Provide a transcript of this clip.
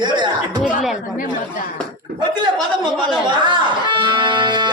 వద్దులే, పదమ్మా, పదమ్మా.